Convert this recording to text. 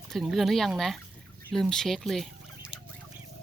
ถึงเดือนหรือยังนะ ลืมเช็คเลย